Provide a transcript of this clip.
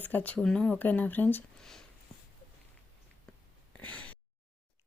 తీసుకొచ్చుకున్నాం. ఓకేనా ఫ్రెండ్స్?